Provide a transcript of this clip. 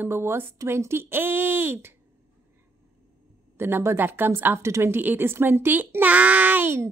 Number was 28. The number that comes after 28 is 29.